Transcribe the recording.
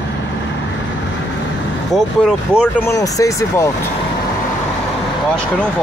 Vou pro aeroporto, mas não sei se volto. Eu acho que eu não volto.